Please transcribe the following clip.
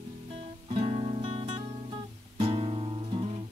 (no speech)